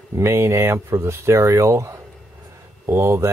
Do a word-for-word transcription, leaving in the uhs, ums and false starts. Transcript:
Main amp for the stereo. Below that.